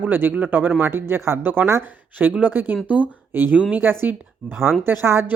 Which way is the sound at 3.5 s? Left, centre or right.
Centre.